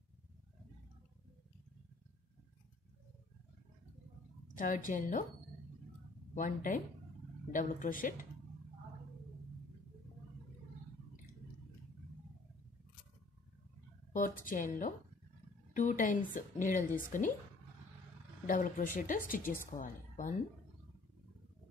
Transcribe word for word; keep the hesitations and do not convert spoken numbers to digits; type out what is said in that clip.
Third చైన్లో one time double crochet, fourth చైన్లో two times needle తీసుకుని double crochet stitch చేసుకోవాలి. One.